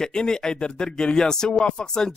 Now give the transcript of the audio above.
In ay dardargeliyaan si waafaqsan.